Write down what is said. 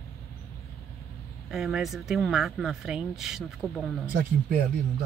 É, mas tem um mato na frente, não ficou bom não. Será que em pé ali não dá?